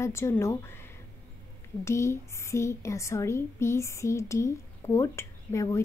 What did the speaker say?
জন্য BCD code ব্যবহৃত।